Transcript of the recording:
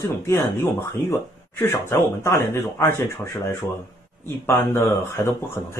这种店离我们很远，至少在我们大连这种二线城市来说，一般的还都不可能太。